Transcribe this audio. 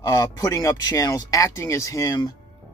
putting up channels, acting as him.